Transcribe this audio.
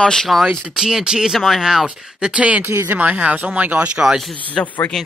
Gosh, guys, the TNT is in my house. The TNT is in my house. Oh my gosh, guys, this is so freaking.